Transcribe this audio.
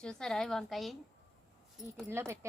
చూసారా ఈ వంకాయ ఈ టిన్లో పెట్టాను.